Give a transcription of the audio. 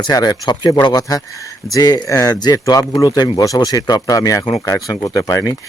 আর সবচেয়ে বড় কথা যে টবগুলোতে আমি বসাবো সেই টবটা আমি এখনও কালেকশন করতে পারিনি।